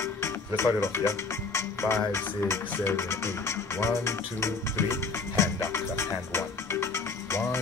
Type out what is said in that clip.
Let's start it off, yeah? 5, 6, 7, 8. 1, 2, 3, hand up. That's hand one. 1,